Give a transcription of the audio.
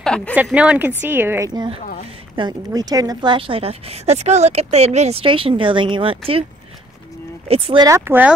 Except no one can see you right now. No, we turned the flashlight off. Let's go look at the administration building. You want to? It's lit up well.